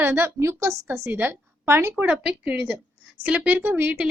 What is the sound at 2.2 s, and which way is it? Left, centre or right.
A woman's voice, centre.